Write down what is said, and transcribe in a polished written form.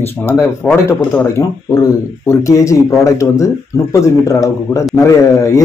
Use பண்ணலாம். அந்த ப்ராடக்ட்டை பொறுத்த வரைக்கும் ஒரு கேஜி ப்ராடக்ட் வந்து 30 மீட்டர் அளவுக்கு கூட நிறைய.